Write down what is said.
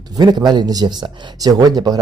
Ви на каналі Незєвса. Сьогодні пограємо.